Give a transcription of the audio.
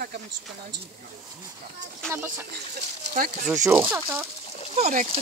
Bosaka będziesz płynąć. Na bosaka. Tak? Zuziu. Co to? Worek. To.